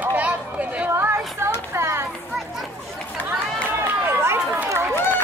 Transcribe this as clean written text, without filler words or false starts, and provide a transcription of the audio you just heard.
You are so fast.